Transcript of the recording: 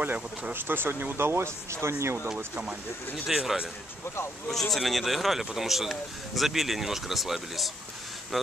Вот что сегодня удалось, что не удалось команде? Не доиграли. Очень сильно не доиграли, потому что забили и немножко расслабились.